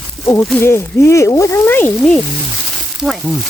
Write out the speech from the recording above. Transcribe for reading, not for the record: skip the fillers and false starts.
โอ้พี่เด้พี่โอ้ยทางในนี่ ห่วย